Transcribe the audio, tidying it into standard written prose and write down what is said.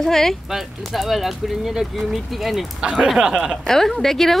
Sangat ni. Bal, letak bal. Aku dah kira mitik kan ni. Apa? Dah kira apa?